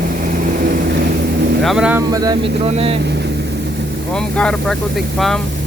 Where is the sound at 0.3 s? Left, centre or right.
Right.